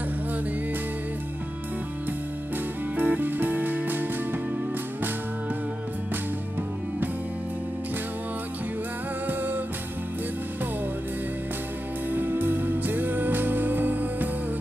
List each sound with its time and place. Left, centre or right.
3.0 s music: right
12.1 s music: right